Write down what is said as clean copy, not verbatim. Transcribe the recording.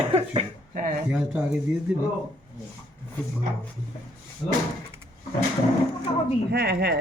হ্যাঁ। পেঁয়াজটা আগে দিয়ে দিলে খুব ভালো হতো। হ্যাঁ হ্যাঁ।